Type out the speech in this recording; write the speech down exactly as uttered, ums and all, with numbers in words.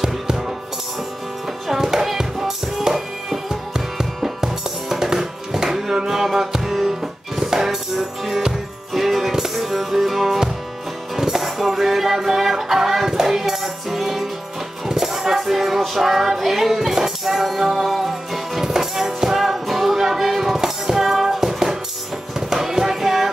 Huit enfants. J'en répondis. Je suis un homme à pied, j'ai sept pieds et les clés d'un démon. Pour faire combler la mer Adriatique, pour faire passer mon char et mes canons. J'ai fait toi pour garder mon trésor. J'ai fait la guerre.